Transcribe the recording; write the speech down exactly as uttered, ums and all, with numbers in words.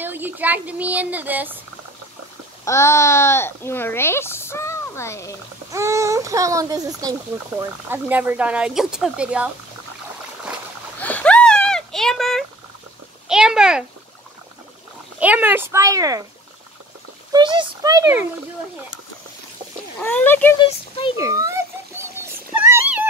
You dragged me into this. Uh, you wanna race? Like, mm, how long does this thing record? I've never done a YouTube video. Ah! Amber! Amber! Amber, spider! There's a spider! Oh, look at the spider. Oh, it's a baby spider!